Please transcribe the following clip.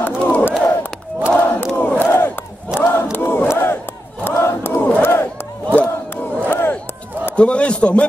Дякую. Товариство, ми